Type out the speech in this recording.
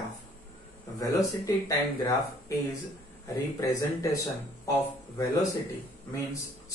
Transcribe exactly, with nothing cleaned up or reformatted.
Velocity time graph is representation of velocity, means.